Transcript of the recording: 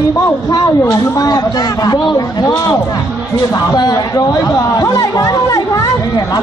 มีหม้อหุงข้าวอยู่ที่บ้าน หม้อหุงข้าว800 บาท เท่าไหร่คะเท่าไหร่คะ รับ